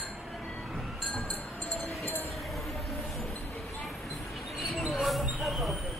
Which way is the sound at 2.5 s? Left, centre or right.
Centre.